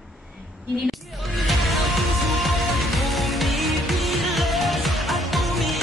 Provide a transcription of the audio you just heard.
Hindi.